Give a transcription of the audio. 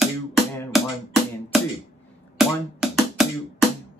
2 and 1 and 2. 1 and 2 and